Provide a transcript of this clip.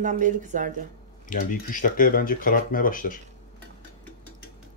Belli kızardı. Yani bir 2-3 dakikaya bence karartmaya başlar.